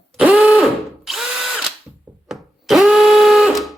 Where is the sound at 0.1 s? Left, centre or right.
Centre.